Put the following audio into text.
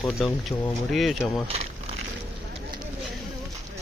ડંખ જોવા મળી રહ્યો છે આમાં.